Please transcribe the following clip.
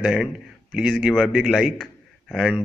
The end, please give a big like and.